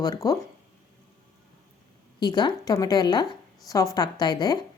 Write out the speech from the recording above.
ಈಗ ಟೊಮೆಟೊ ಎಲ್ಲ ಸಾಫ್ಟ್ ಆಗ್ತಾ ಇದೆ.